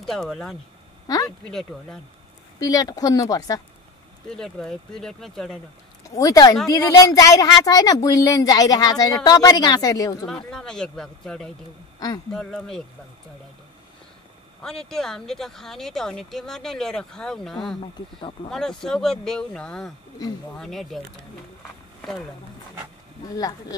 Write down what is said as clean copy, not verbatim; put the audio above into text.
त होला नि। प्लेट होला नि। प्लेट खोज्नुपर्छ। प्लेट भए प्लेटमै चढाउनु। उही त होइन, दिदीले पनि जाइरहेको छैन, बहिनीले पनि जाइरहेको छैन, टपरी गाँसेर ल्याउँछु म। माथिल्लोमा एक भाग चढाइदेऊ, तल्लोमा एक भाग चढाइदेऊ। अनि त्यो हामीले त खाने त हो नि, तिमीहरू नै लिएर खाऊ न, मलाई सौगात देऊ न भन्यो देउताले तल्लोमा। ल।